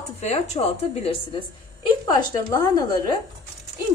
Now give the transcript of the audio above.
Veya çoğaltabilirsiniz. İlk başta lahanaları